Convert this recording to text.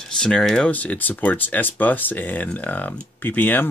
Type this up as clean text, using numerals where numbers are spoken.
scenarios. It supports SBus and PPM,